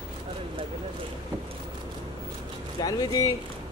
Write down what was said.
Janhvi ji.